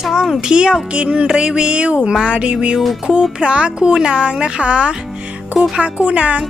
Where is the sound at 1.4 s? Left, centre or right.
Right.